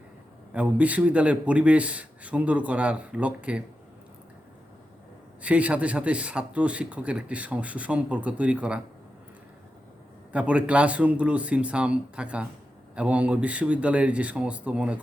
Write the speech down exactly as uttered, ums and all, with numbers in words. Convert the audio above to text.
এবং বিশ্ববিদ্যালয়ের পরিবেশ সুন্দর করার লক্ষ্যে সেই সাথে সাথে ছাত্র শিক্ষকের একটি সুসম্পর্ক তৈরি করা, তারপরে ক্লাসরুমগুলো সিমসাম থাকা এবং বিশ্ববিদ্যালয়ের যে সমস্ত মনে।